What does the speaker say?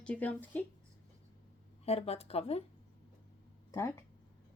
Dziewiątki? Herbatkowy? Tak?